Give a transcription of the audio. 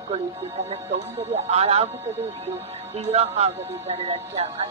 ತನ್ನ ಸೌಂದರ್ಯ ಹಾಳಾಗುತ್ತದೆ ಎಂದು ವಿವಾಹ ಆಗದೆ ಬರರಾಜ್ಯ.